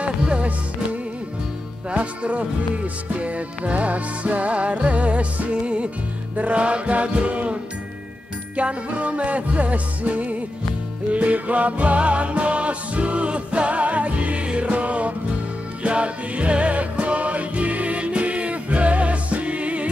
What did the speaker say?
Θέση θα στρωθείς και θα σ' αρέσει, ντραγκαντρόν, κι αν βρούμε θέση λίγο απάνω σου θα γύρω, γιατί έχω γίνει φέση.